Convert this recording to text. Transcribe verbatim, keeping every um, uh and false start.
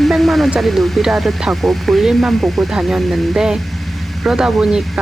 삼백만 원짜리 누비라를 타고 볼일만 보고 다녔는데 그러다 보니까.